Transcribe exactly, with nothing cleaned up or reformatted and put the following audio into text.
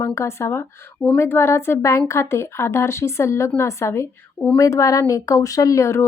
असावा. उमेदवाराचे बँक खाते आधारशी संलग्न असावे. उमेदवाराने कौशल्य.